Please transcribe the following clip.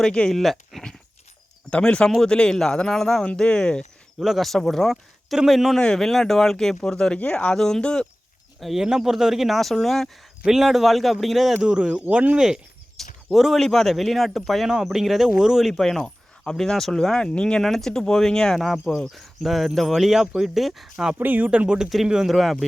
இல்லை, தமிழ் சமூகத்திலே இல்லை. அதனால தான் வந்து இவ்வளோ கஷ்டப்படுறோம். திரும்ப இன்னொன்று, வெளிநாட்டு வாழ்க்கையை பொறுத்த வரைக்கும் அது வந்து என்னை பொறுத்த வரைக்கும் நான் சொல்லுவேன், வெளிநாடு வாழ்க்கை அப்படிங்கிறது அது ஒரு ஒன் வே, ஒரு வழி பாதை. வெளிநாட்டு பயணம் அப்படிங்கிறதே ஒரு வழி பயணம் அப்படி தான் சொல்லுவேன். நீங்கள் நினச்சிட்டு போவீங்க, நான் இப்போது இந்த இந்த வழியாக போயிட்டு நான் அப்படியே யூட்டர்ன் போட்டு திரும்பி வந்துடுவேன் அப்படின்னு.